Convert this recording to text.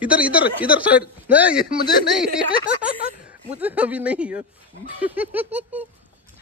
इधर इधर इधर साइड। नहीं, मुझे नहीं, मुझे अभी नहीं है।